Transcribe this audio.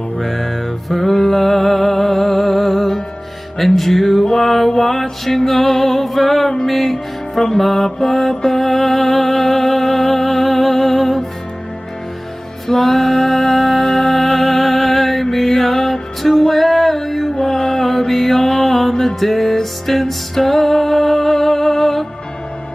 Forever love, and you are watching over me from up above. Fly me up to where you are beyond the distant star.